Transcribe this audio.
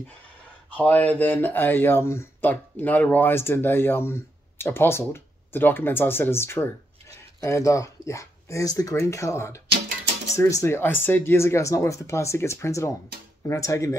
Higher than a like notarized and a apostilled. The documents I said is true. And yeah, there's the green card. Seriously, I said years ago it's not worth the plastic it's printed on. I'm going to take it.